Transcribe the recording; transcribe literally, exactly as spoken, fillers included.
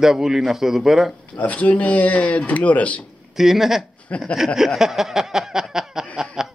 Ταβούλι είναι αυτό εδώ πέρα; Αυτό είναι τηλεόραση. Τι είναι;